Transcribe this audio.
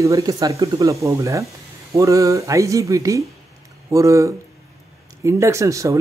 இது வரைக்கும் சர்க்கியூட்டுக்குள்ளே போகலை. ஒரு ஐஜிபிடி, ஒரு இண்டக்ஷன் ஸ்டவ்வில்.